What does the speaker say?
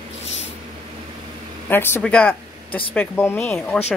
Next up we got Despicable Me, or should